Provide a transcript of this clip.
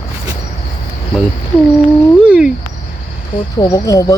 มึง โอ้ย โพดโพบกโมเบ